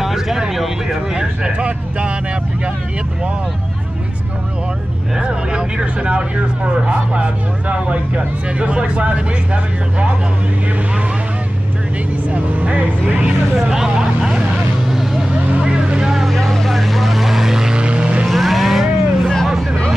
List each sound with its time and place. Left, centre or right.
0.0 s speech: centre; by 2.1 s right
5.2 s speech: centre
12.3 s speech: right
13.6 s speech: centre
14.9 s vehicle: centre
15.2 s vehicle: centre
16.3 s vehicle: centre
17.8 s vehicle: right
18.2 s vehicle: centre
19.4 s a sound: centre